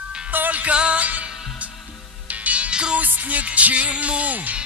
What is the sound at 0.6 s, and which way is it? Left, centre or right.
Music, right.